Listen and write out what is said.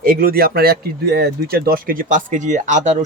এগুলো দিয়ে আপনার 1 KG, 2, 4, 10 KG, 5 KG আদা।